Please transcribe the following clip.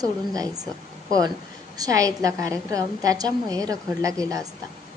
सोडून जायचं, पण शाळेतला कार्यक्रम त्याच्यामुळे रखडला गेला असता.